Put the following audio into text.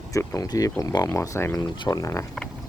จุดตรงที่ผมบอกมอไซค์มันชนนะ